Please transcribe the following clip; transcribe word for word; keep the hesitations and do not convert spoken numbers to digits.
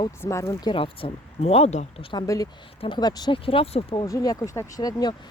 Zmarłym kierowcom. Młodo, to już tam byli, tam chyba trzech kierowców położyli jakoś tak średnio.